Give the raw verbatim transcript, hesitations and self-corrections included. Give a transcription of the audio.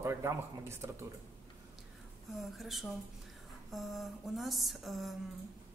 Программах магистратуры. Хорошо. У нас